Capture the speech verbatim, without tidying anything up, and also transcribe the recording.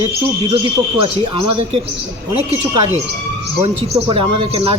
যেহেতু বিরোধী পক্ষ আছি, আমাদেরকে অনেক কিছু কাজে বঞ্চিত করে আমাদেরকে না।